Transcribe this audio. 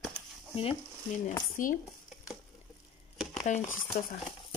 Miren, viene así. Está bien chistosa.